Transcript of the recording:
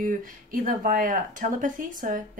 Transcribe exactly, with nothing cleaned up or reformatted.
Either via telepathy, so